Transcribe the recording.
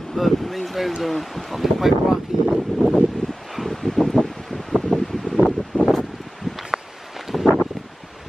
But these waves are probably quite rocky.